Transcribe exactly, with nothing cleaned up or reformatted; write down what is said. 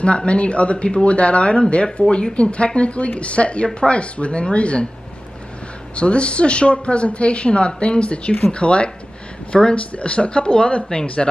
Not many other people with that item, therefore you can technically set your price within reason. So this is a short presentation on things that you can collect. For instance, a couple other things that